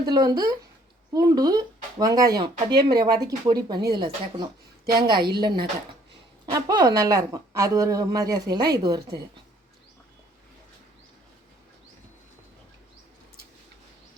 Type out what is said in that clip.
இதில் வந்து பூண்டு வெங்காயம் அதே மாதிரி வதக்கி பொடி பண்ணி இதில் சேர்க்கணும். தேங்காய் இல்லைன்னாக்கா அப்போது நல்லாயிருக்கும். அது ஒரு மாதிரியாக செய்யலாம், இது ஒரு செய்யலாம்.